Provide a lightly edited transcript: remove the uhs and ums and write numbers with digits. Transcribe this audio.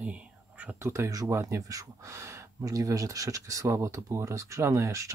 I na przykład tutaj już ładnie wyszło. Możliwe, że troszeczkę słabo to było rozgrzane jeszcze.